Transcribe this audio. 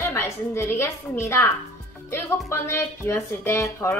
말씀드리겠습니다. 7번을 비웠을 때.